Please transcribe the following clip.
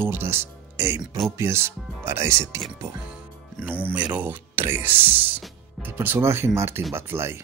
Absurdas e impropias para ese tiempo. Número 3. El personaje Marty McFly.